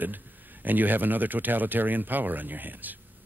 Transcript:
And you have another totalitarian power on your hands.